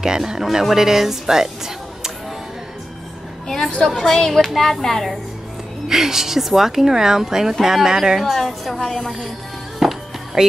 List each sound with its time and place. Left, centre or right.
0.0 s speech: centre
3.4 s a sound: centre
4.0 s a woman's voice: centre
5.9 s a woman's voice: centre
9.8 s music: centre